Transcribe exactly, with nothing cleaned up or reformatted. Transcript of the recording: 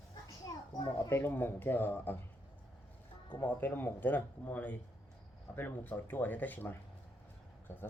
Cũng mà ở bên lúc mộng thế à, cũng mà ở bên lúc mộng thế này, cũng mà này ở bên lúc mộng sáu chua thế thế mà.